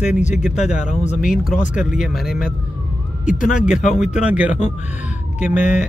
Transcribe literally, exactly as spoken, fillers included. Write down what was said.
से नीचे गिरता जा रहा हूँ, ज़मीन क्रॉस कर ली है मैंने। मैं इतना गिरा हूँ, इतना गिरा हूँ कि मैं।